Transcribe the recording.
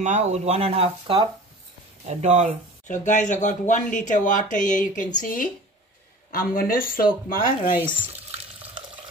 With 1.5 cup dal. So guys, I got 1 liter water here, you can see. I'm going to soak my rice.